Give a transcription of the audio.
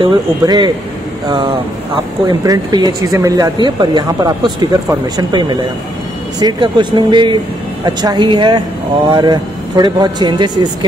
हुए उभरे आपको इम्प्रिंट पे ये चीज़ें मिल जाती है, पर यहाँ पर आपको स्टिकर फॉर्मेशन पे ही मिलेगा। सीट का कुशनिंग भी अच्छा ही है और थोड़े बहुत चेंजेस इसके।